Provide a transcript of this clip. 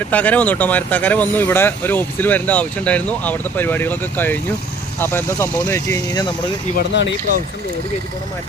മരത്താക്കര വന്നു കേട്ടോ. മരത്താക്കര വന്നു. ഇവിടെ ഒരു ഓഫീസിൽ വരേണ്ട ആവശ്യം ഉണ്ടായിരുന്നു. അവിടുത്തെ പരിപാടികളൊക്കെ കഴിഞ്ഞു. അപ്പോൾ എന്താ സംഭവം എന്ന് വെച്ച് കഴിഞ്ഞാൽ നമ്മൾ ഇവിടെ നിന്നാണ് ഈ പ്രാവശ്യം ലോഡ് കയറ്റി പോകണ.